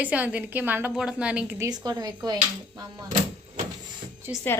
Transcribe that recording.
వేసాము దీనికి మండ పుడుతున్నాను, ఇంక తీసుకోవడం ఎక్కువైంది మా అమ్మ. చూసారా?